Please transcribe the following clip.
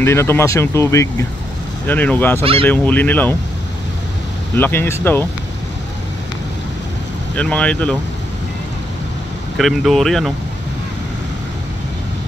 Hindi na tumaas yung tubig. Yan, inugasan nila yung huli nila oh. Laking isda oh. Yan mga idol oh. Cream dory ano.